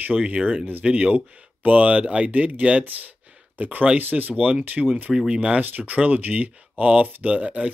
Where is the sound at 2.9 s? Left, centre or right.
Right.